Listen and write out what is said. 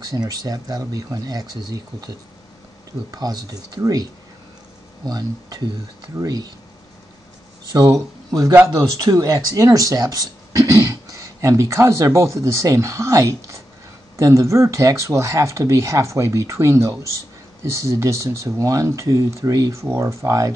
X-intercept, that'll be when x is equal to a positive 3. 1, 2, 3. So we've got those two x-intercepts, and because they're both at the same height, then the vertex will have to be halfway between those. This is a distance of 1, 2, 3, 4, 5,